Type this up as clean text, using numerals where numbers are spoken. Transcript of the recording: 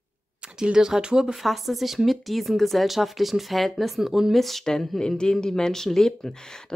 Die Literatur befasste sich mit diesen gesellschaftlichen Verhältnissen und Missständen, in denen die Menschen lebten.